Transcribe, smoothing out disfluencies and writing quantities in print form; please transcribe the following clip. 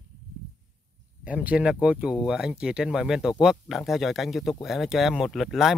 Em xin cô chú anh chị trên mọi miền Tổ quốc đang theo dõi kênh YouTube của em cho em một lượt like.